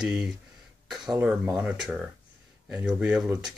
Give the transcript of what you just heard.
color monitor, and you'll be able to